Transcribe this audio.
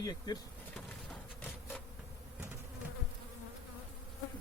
Gektir.